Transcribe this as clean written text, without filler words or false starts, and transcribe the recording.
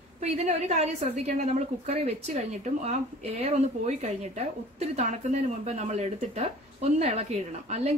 അപ്പൊ ഇതിനൊരു കാര്യം ശ്രദ്ധിക്കേണ്ട, നമ്മൾ കുക്കറി വെച്ച് കഴിഞ്ഞിട്ടും ആ എയർ ഒന്ന് പോയി കഴിഞ്ഞിട്ട് ഒത്തിരി തണുക്കുന്നതിന് മുമ്പ് നമ്മൾ എടുത്തിട്ട് ഒന്ന് ഇളക്കിയിടണം. അല്ലെങ്കിൽ